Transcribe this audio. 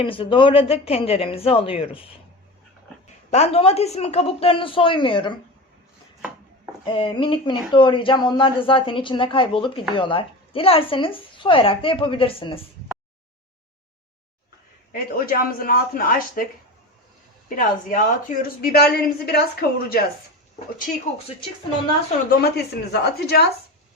Doğradık, tenceremizi alıyoruz. Ben domatesimin kabuklarını soymuyorum. Minik minik doğrayacağım. Onlar da zaten içinde kaybolup gidiyorlar. Dilerseniz soyarak da yapabilirsiniz. Evet, ocağımızın altını açtık. Biraz yağ atıyoruz. Biberlerimizi biraz kavuracağız. O çiğ kokusu çıksın. Ondan sonra domatesimizi atacağız.